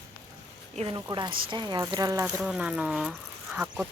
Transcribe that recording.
ಇದನ್ನು ಕೂಡ ಅಷ್ಟೇ, ಯಾವುದ್ರಲ್ಲಾದರೂ ನಾನು ಹಾಕೋ.